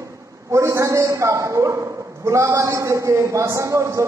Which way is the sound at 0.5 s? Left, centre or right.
Right.